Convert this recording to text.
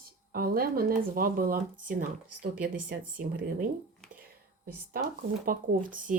Але мене звабила ціна 157 гривень. Ось так, в упаковці.